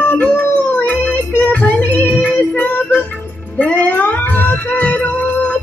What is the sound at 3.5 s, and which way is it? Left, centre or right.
Music, left.